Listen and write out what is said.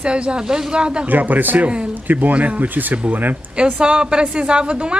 Já dois guarda-roupa. Já apareceu? Que bom, né? Notícia boa, né? Eu só precisava de uma